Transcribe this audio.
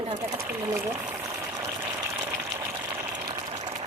ঢাকাটা খুলে নেব।